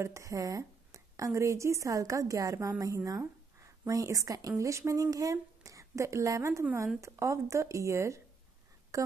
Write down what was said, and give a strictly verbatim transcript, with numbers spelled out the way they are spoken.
अर्थ है अंग्रेजी साल का ग्यारहवां महीना। वहीं इसका इंग्लिश मीनिंग है the eleventh month of the year.